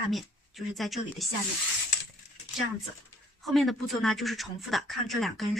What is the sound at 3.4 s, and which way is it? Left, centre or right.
Speech, centre.